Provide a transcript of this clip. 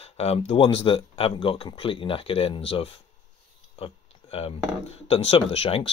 The ones that haven't got completely knackered ends, I've done some of the shanks.